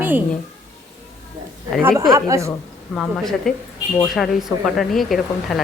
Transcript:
নিয়ে। আরে দেখবে, এই দেখো মাম্মার সাথে বসার ওই সোফাটা নিয়ে কীরকম ঠেলা।